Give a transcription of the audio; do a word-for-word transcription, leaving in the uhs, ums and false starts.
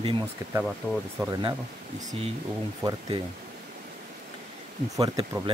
Vimos que estaba todo desordenado y sí hubo un fuerte, un fuerte problema.